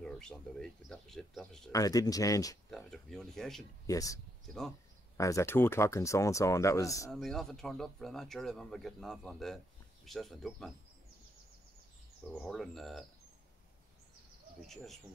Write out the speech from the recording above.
Or Sunday week, and that was it. That was And it didn't change. That was the communication. Yes. You know. And it was at 2 o'clock and so and so, and that was. And we often turned up for a match. I remember getting off one day, myself and Duckman. We were hurling. We just when